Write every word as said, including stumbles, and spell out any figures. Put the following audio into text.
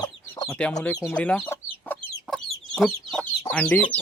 मग त्यामुळे कोंबडीला खूप अंडी.